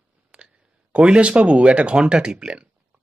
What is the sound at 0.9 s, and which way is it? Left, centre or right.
Speech, right.